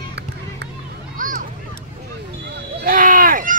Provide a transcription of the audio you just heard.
Try.